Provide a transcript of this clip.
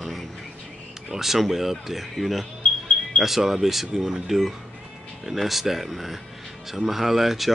Or somewhere up there, you know? That's all I basically want to do. And that's that, man. So I'm gonna holla at y'all.